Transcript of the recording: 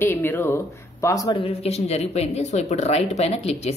మీరు password verification జరిగిపోయింది. So ఇప్పుడు రైట్ పైన క్లిక్ చేసి.